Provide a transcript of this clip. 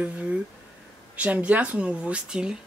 J'aime bien son nouveau style.